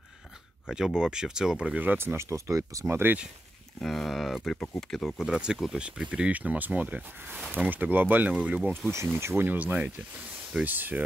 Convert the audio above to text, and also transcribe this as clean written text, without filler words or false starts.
Хотел бы вообще в целом пробежаться, на что стоит посмотреть при покупке этого квадроцикла, то есть при первичном осмотре. Потому что глобально вы в любом случае ничего не узнаете. То есть